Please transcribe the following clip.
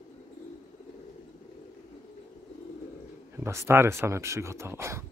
Chyba stare same przygotował.